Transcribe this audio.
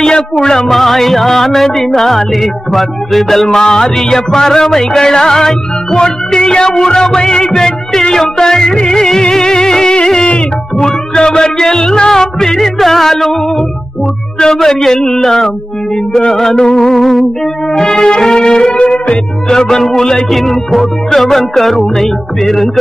குளமாய் ஆனதினாலே பற்றுதல் மாறிய பறவைகளாய் ஒட்டிய உறவை வெட்டியும் தள்ளி உற்றவர் எல்லாம் பிரிந்தாலும் உற்றவர் எல்லாம் பிரிந்தாலும் பெற்றவன் உலகின் கொற்றவன் கருணை பெருங்க.